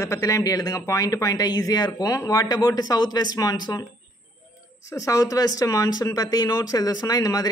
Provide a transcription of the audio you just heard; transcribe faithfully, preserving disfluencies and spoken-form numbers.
அதை பற்றிலாம் இப்படி எழுதுங்க. பாயிண்ட் பாயிண்ட்டாக ஈஸியாக இருக்கும். What about south west monsoon? So south west monsoon பற்றி நோட்ஸ் எழுத சொன்னால் இந்த மாதிரி.